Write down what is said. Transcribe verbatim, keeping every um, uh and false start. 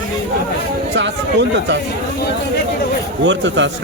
चास कोणतं चास? वरचं चास.